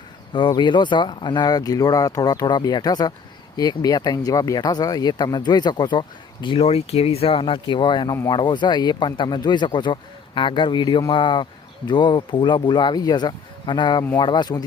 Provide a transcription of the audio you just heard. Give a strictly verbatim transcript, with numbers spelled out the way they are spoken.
વેલો છે અને ગિલોડા થોડા થોડા બેઠા છે, એક બે ત્રણ જેવા બેઠા છે, એ તમે જોઈ શકો છો. ગિલોડી કેવી છે અને કેવો એનો મોડવો છે એ પણ તમે જોઈ શકો છો. આગળ વિડીયોમાં જો ફૂલો બૂલો આવી ગયા છે અને મોડવા સુધી.